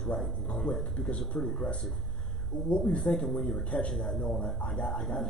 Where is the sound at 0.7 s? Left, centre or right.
Left.